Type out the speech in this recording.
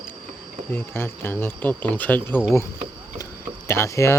Cá chả nó tốt tông sạch đủ chả thế.